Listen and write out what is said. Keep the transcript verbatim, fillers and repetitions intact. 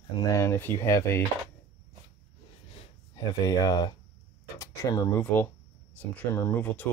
And then if you have a have a uh, trim removal, some trim removal tool.